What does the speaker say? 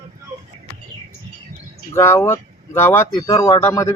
गावात इतर वॉर्डामध्ये.